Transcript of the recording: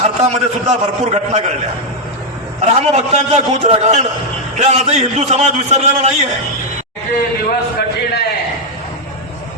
भारतामध्ये सुद्धा भरपूर घटना घडल्या. रामभक्तांचा गोध्राकांड हे आजही हिंदू समाज विसरलेला नाही आहे. दिवस कठीण आहे.